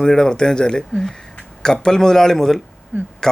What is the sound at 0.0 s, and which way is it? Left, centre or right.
Speech, centre.